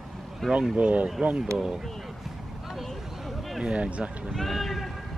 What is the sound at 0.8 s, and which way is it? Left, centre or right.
Speech, right.